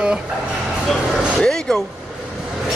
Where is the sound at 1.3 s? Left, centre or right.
Centre.